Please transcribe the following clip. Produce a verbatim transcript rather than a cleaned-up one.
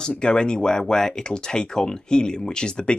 Go anywhere where it'll take on helium, which is the big